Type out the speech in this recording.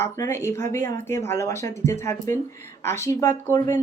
আপনারা এভাবেই আমাকে ভালোবাসা দিতে থাকবেন, আশীর্বাদ করবেন।